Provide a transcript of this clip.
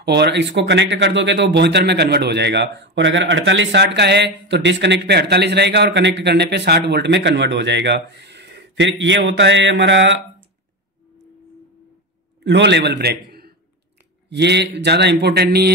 और इसको कनेक्ट कर दोगे तो 72 में कन्वर्ट हो जाएगा। और अगर 48 60 का है तो डिस्कनेक्ट पे 48 रहेगा और कनेक्ट करने पे 60 वोल्ट में कन्वर्ट हो जाएगा। फिर ये होता है हमारा low level break, ये ज़्यादा इंपॉर्टेंट नहीं है।